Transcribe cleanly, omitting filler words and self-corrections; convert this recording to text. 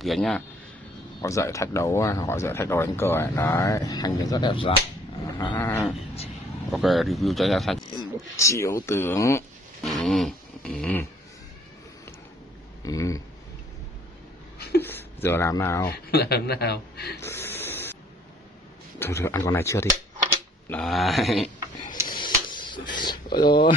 Kiến nha. Họ dạy thách đấu, họ dạy thách đấu đánh cờ này. Đấy, thanh niên rất đẹp trai. Ok, review cho nhà thanh chiếu tướng. Giờ làm nào? Làm nào? Thôi, ăn con này chưa đi. Đấy. Ôi.